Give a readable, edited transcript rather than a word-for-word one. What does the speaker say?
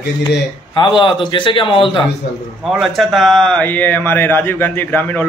हाँ वाह, तो कैसे क्या माहौल था? माहौल अच्छा था। ये हमारे राजीव गांधी ग्रामीण।